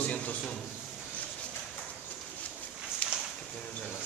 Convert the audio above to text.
201. Que tienen relación.